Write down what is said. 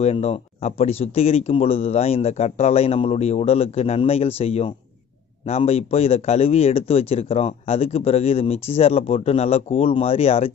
வேண்டும். அப்படி சுத்திகரிக்கும் பொழுது தான் இந்த கற்றாழை நம்மளுடைய உடலுக்கு நன்மைகள் செய்யும். நாம் இப்போ இதை கழுவி எடுத்து வச்சிருக்கிறோம். அதுக்கு பிறகு இது மிக்சி ஜாரில் போட்டு நல்லா கூழ் மாதிரி அரைச்சி.